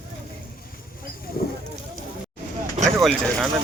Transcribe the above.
कशा क्वालिटी कांदा?